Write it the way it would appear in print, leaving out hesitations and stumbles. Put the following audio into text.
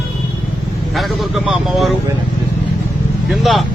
కనకదుర్గమ్మ అమ్మవారు కింద.